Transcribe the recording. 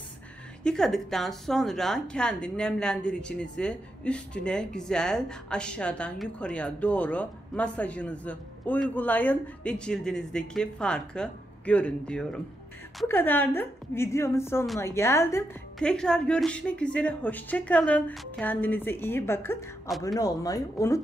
Yıkadıktan sonra kendi nemlendiricinizi üstüne güzel aşağıdan yukarıya doğru masajınızı uygulayın ve cildinizdeki farkı görün diyorum. Bu kadardı. Videomun sonuna geldim. Tekrar görüşmek üzere. Hoşça kalın. Kendinize iyi bakın. Abone olmayı unutmayın.